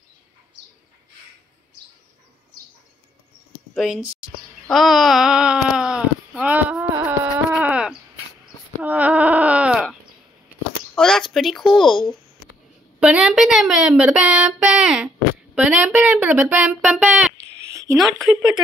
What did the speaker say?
Brains. Ah, ah, ah. Oh, that's pretty cool. You know what, Creeper?